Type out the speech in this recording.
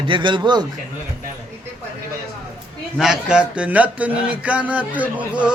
गल बघ, नाकात नत कानात बुग.